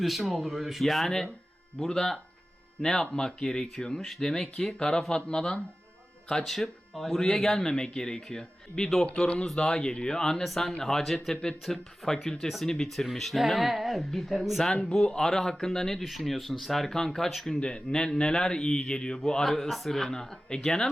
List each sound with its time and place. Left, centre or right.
0.0 s speech: centre
6.4 s speech: centre
7.2 s speech: centre
14.6 s speech: centre
17.6 s speech: centre